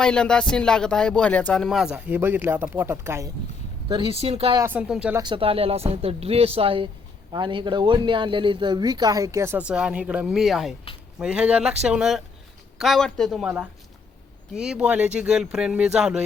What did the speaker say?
पहिल्यांदा सीन लागत आहे बोहल्याचा आणि माझा. हे बघितलं आता पोटात काय आहे, तर ही सीन काय असेल तुमच्या लक्षात आलेलं असेल. तर ड्रेस आहे आणि इकडं ओढणी आणलेली, तर वीक आहे केसाचं आणि इकडं मी आहे. म्हणजे ह्याच्या लक्षावनं काय वाटतंय तुम्हाला की बोहल्याची गर्लफ्रेंड मी झालोय?